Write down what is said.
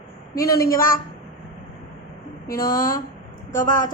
நீனு இங்கே வா. நீனு இங்கே வா.